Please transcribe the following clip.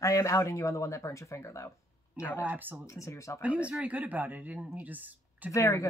I am outing you on the one that burnt your finger, though. Yeah, absolutely. Consider yourself But he was very good about it. Didn't he just took very good.